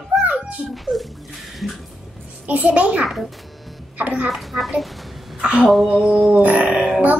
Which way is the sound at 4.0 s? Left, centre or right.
Right.